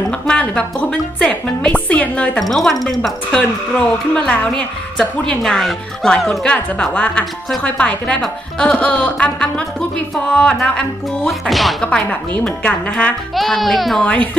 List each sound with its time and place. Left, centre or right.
0.1 s a woman's voice: centre
2.4 s speech: centre
4.1 s a woman's voice: centre
11.8 s a woman's voice: centre
13.3 s speech: centre
14.0 s a woman's voice: centre